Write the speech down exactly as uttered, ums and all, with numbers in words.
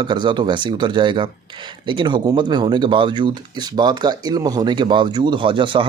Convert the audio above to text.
कर्ज़ा तो वैसे ही उतर जाएगा। लेकिन हुकूमत में होने के बावजूद, इस बात का इल्म होने के बावजूद ख्वाजा साहब।